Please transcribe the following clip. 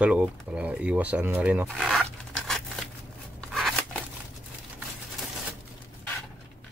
Sa loob para iwas ano na rin, no?